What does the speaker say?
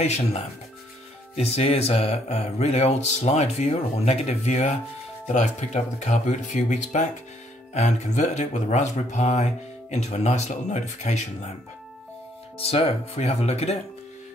Lamp. This is a really old slide viewer or negative viewer that I've picked up at the car boot a few weeks back and converted it with a Raspberry Pi into a nice little notification lamp. So if we have a look at it,